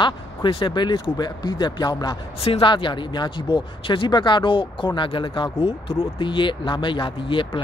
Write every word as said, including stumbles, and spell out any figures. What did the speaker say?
Crystal Palace ကိုပဲအပြီးသက်ပြောင်းမလားစဉ်းစားစရာတွေအများကြီးပေါ့။ Chelsea ဘက်ကတော့ Conor Gallagher ကိုသူတို့အသင်းရဲ့လာမယ့်ရာသီရဲ့ plan